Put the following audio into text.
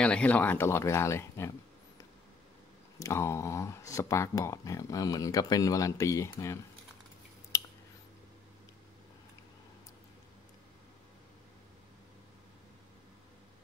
อะไรให้เราอ่านตลอดเวลาเลยนะครับ อ๋อ Spark Board นะครับเหมือนกับเป็น warranty นะครับ